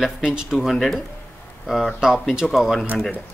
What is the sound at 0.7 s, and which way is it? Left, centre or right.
A man's voice, centre.